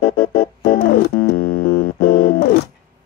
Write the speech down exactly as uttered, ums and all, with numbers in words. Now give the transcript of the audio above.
(no speech)